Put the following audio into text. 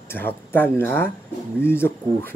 झाकताना वीज कोसळली.